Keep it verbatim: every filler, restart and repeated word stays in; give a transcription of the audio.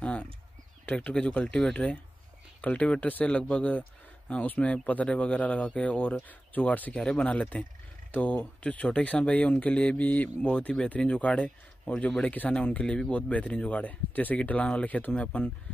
Tractor के जो cultivator है, कल्टीवेटर से लगभग उसमें पतरे वगैरह लगा के और जुगाड़ से क्यारे बना लेते हैं। तो जो छोटे किसान भाई है उनके लिए भी बहुत ही बेहतरीन जुगाड़ है और जो बड़े किसान हैं उनके लिए भी बहुत बेहतरीन जुगाड़ है। जैसे कि ढलान वाले खेतों में अपन।